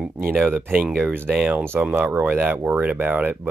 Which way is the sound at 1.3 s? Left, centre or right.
Centre.